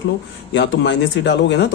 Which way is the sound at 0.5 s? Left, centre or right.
Left.